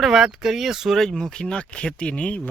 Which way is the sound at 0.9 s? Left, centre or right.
Centre.